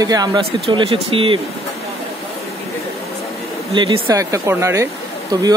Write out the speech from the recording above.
থেকে আমরা আজকে চলে এসেছি লেডিস একটা কর্নারে। তো।